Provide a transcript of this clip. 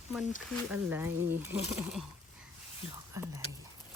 มันคืออะไร ดอกอะไร